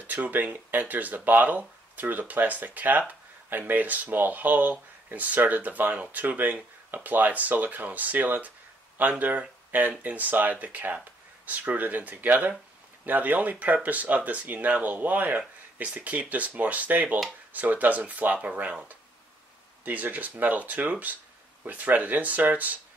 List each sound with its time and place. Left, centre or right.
0.0 s speech: right